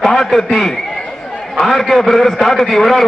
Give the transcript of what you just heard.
காட்டு தீ. RK brothers காட்டு தீ. ஒரு ஆள்.